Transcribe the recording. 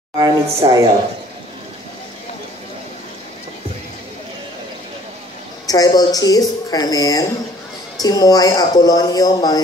Midsayap. Tribal Chief Carmen Timoy Apolonio.